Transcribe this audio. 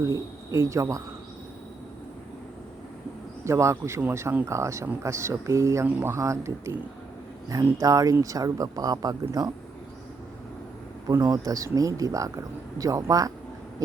এই জবা, জবা কুসুম শঙ্কাশম কাশ্যপেয়ং মহাদ্যুতি ধন্তারিং সর্ব পাপাগ্ন পুনঃ তস্মৈ দিবাকরম। জবা।